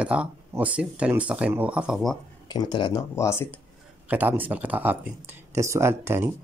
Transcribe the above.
قطعة OC، وبالتالي المستقيم OA فهو كيمثل عندنا واسط قطعة بالنسبة للقطعة AB. السؤال الثاني.